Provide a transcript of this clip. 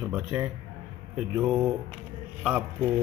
बचें कि जो आपको।